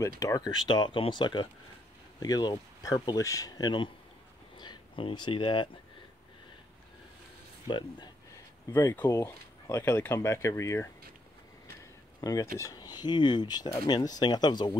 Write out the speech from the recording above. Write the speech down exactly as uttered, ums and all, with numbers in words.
Bit darker stalk, almost like a, they get a little purplish in them when you see that. But very cool. I like how they come back every year. And we got this huge, I mean, this thing, I thought it was a